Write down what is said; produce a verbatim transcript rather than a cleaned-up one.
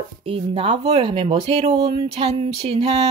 이 novel 하면 뭐 새로움, 참신함.